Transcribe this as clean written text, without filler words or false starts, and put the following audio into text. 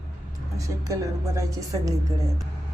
असे कलर भरायचे सगळीकडे.